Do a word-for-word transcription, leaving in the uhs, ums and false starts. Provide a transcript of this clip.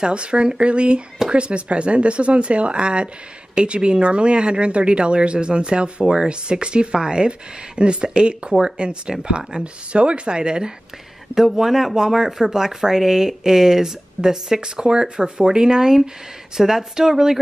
For an early Christmas present. This was on sale at H E B, normally a hundred thirty dollars. It was on sale for sixty-five dollars, and it's the eight quart Instant Pot. I'm so excited. The one at Walmart for Black Friday is the six quart for forty-nine dollars. So that's still a really great